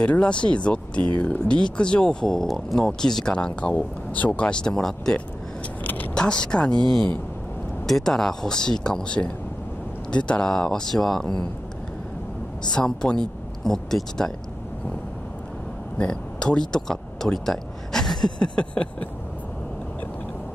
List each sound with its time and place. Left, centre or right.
0.0 s speech: centre
12.7 s speech: centre
16.0 s speech: centre
18.4 s speech: centre